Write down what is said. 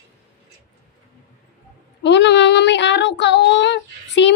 Oh, nangangamay araw ka, oh. Si.